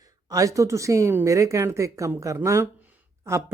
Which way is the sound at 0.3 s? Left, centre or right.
Right.